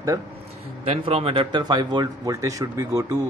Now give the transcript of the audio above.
Then from adapter 5 volt voltage should be go to